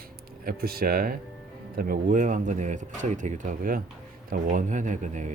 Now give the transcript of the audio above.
FCR, 그다음에 우회완근에 의해서 포착이 되기도 하고요. 그다음 원회내근에.